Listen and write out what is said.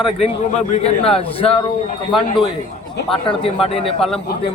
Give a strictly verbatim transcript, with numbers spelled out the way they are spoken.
Green global બ્રિગેડના હજારો કમાન્ડોએ પાટણથી માંડીને પાલનપુરથી.